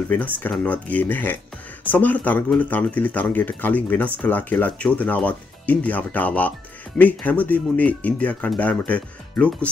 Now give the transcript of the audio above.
වෙනස් කරන්නවත් ගියේ නැහැ. සමහර තරඟවල තනතිලි තරඟයට කලින් වෙනස් කළා කියලා චෝදනාවත් ඉන්දියාවට ආවා. මේ හැමදේම උනේ ඉන්දියා කණ්ඩායමට ලෝක.